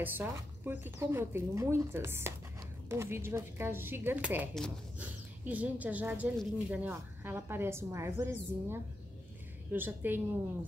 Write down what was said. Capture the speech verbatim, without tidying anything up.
É só porque como eu tenho muitas, o vídeo vai ficar gigantérrimo. E, gente, a jade é linda, né? Ó, ela parece uma arvorezinha. Eu já tenho.